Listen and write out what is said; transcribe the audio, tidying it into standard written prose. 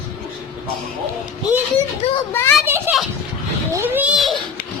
Itu.